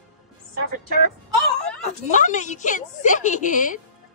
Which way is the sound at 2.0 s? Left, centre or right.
Left.